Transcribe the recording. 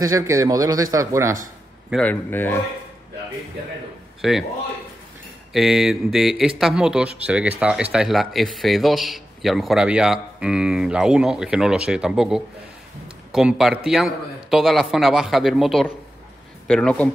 Ser que de modelos de estas buenas. Mira, David Guerrero. Sí. De estas motos se ve que esta es la F2 y a lo mejor había la 1, es que no lo sé tampoco. Compartían toda la zona baja del motor, pero no.